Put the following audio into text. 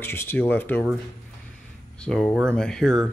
Extra steel left over. So where I'm at here,